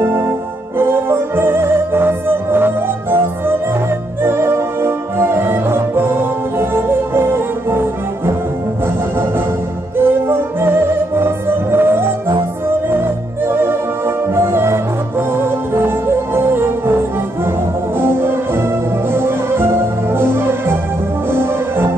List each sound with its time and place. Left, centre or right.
0.0 s music: right
9.9 s music: right